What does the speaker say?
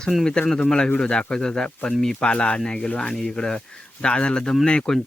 मित्रांनो, तुम्हाला व्हिडिओ दाखवायचा होता, पण मी पाला आणायला गेलो आणि इकडं दादाला दम नाही कोण.